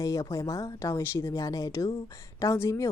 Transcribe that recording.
ရေးအဖွဲ့မှ တာဝန်ရှိသူများနဲ့အတူ တောင်ကြီးမြို့။